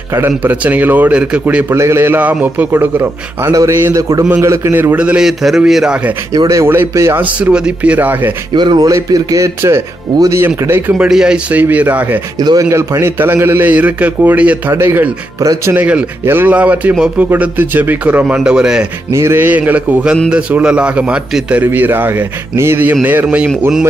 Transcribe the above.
கடன் பிரச்சனைகளோடு இருக்கக்கூடிய பிள்ளைகளை எல்லாம் ஒப்பு கொடுக்கிறோம். ஆண்டவரே, இந்த குடும்பங்களுக்கு நீர் விடுதலையை தருவீராக. இவருடைய உழைப்பை ஆசீர்வதிப்பீராக. இவர்கள் உழைப்பிற்கேற்ற ஊதியம் கிடைக்கும்படியாய் செய்வீராக. இதோ எங்கள் பணித்தலங்களிலே இருக்கக்கூடிய தடைகள், பிரச்சனைகள் எல்லாவற்றையும் ஒப்பு கொடுத்து ஜெபிக்கிறோம். ஆண்டவரே, நீரே எங்களுக்கு உகந்த சூழலாக மாற்றி தருவீராக. நீதியும் நேர்மையும் உண்மை.